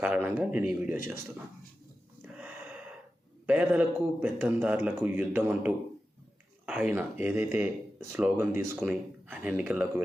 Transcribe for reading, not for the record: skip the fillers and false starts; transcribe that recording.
కారణంగా నేను ఈ వీడియో చేస్తున్నాను. పేదలకు పెత్తందారులకు యుద్ధం అంటూ ఆయన ఏదైతే స్లోగన్ తీసుకుని ఆయన ఎన్నికల్లోకి